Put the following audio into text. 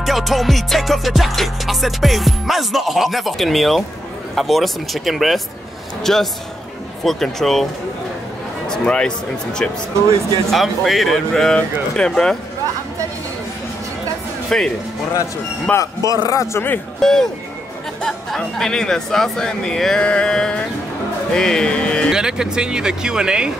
Girl told me, take off your jacket. I said, babe, man's not hot. Never. Chicken meal. I've ordered some chicken breast, just for control. Some rice and some chips. I'm faded, bro. Faded, bro. Bro, I'm telling you, she Faded. Borracho. Borracho me. I'm feeling the salsa in the air. Hey. We're going to continue the Q&A.